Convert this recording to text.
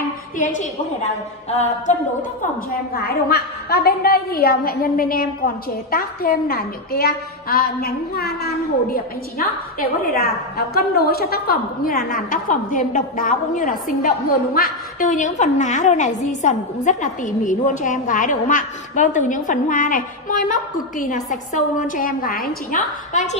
Thì anh chị có thể là cân đối tác phẩm cho em gái đúng không ạ? Và bên đây thì nghệ nhân bên em còn chế tác thêm là những cái nhánh hoa lan hồ điệp anh chị nhá, để có thể là cân đối cho tác phẩm cũng như là làm tác phẩm thêm độc đáo cũng như là sinh động hơn đúng không ạ? Từ những phần lá thôi này, di sần cũng rất là tỉ mỉ luôn cho em gái được không ạ? Vâng, từ những phần hoa này, moi móc cực kỳ là sạch sâu luôn cho em gái anh chị nhá. Và anh chị.